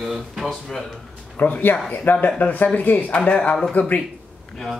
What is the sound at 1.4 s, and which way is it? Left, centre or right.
Speech, left.